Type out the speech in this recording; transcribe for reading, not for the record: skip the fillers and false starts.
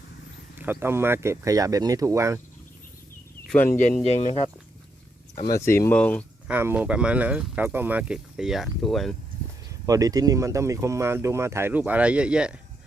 เขาต้องมาเก็บขยะแบบนี้ทุกวัน ช่วงเย็นๆนะครับ ประมาณ4 โมง5 โมงประมาณนั้นเขาก็มาเก็บขยะทุกวัน พอดีที่นี่มันต้องมีคนมาดูมาถ่ายรูปอะไรเยอะแยะ